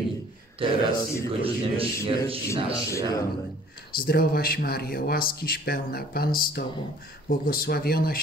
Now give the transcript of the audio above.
Teraz i w godzinę śmierci naszej. Amen. Zdrowaś Mario, łaskiś pełna, Pan z Tobą, błogosławionaś